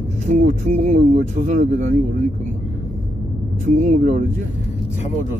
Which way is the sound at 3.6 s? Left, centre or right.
Right.